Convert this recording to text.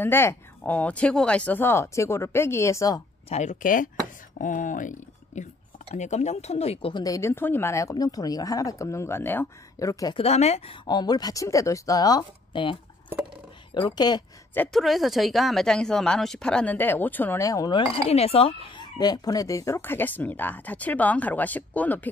근데 재고가 있어서 재고를 빼기 위해서 자, 이렇게 아니 검정 톤도 있고, 근데 이런 톤이 많아요. 검정 톤은 이건 하나밖에 없는 것 같네요. 이렇게 그 다음에 물 받침대도 있어요. 네, 이렇게 세트로 해서 저희가 매장에서 10,000원씩 팔았는데 5,000원에 오늘 할인해서 네, 보내드리도록 하겠습니다. 자, 7번 가로가 19, 높이.